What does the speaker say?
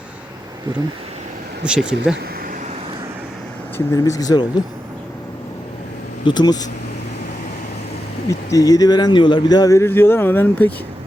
Durum bu şekilde. Çimlerimiz güzel oldu. Dutumuz bitti. 7 veren diyorlar. Bir daha verir diyorlar ama benim pek